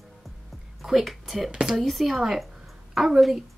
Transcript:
Quick tip. So you see how like I really